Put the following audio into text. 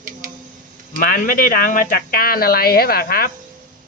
มันไม่ได้ดังมาจากก้านอะไรใช่ป่ะครับ